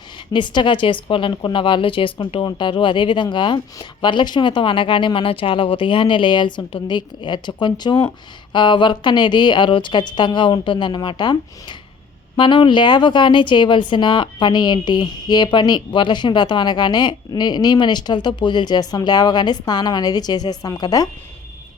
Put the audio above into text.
నిష్టగా చేసుకోవాలనుకున్న వాళ్ళు చేసుకుంటూ ఉంటారు. అదేవిధంగా వరలక్ష్మి వ్రతం అనగానే మనం చాలా ఉదయాన్నే లేయాల్సి ఉంటుంది. కొంచెం వర్క్ అనేది ఆ రోజు ఖచ్చితంగా ఉంటుందన్నమాట. మనం లేవగానే చేయవలసిన పని ఏంటి? ఏ పని? వరలక్ష్మి వ్రతం అనగానే నియమ నిష్టలతో పూజలు చేస్తాం. లేవగానే స్నానం అనేది చేసేస్తాం కదా.